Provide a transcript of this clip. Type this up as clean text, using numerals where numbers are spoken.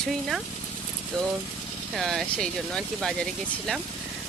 কিছুই না, তো সেই জন্য আর কি বাজারে গেছিলাম।